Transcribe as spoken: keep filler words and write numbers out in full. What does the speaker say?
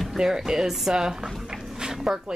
There is uh, Berkeley.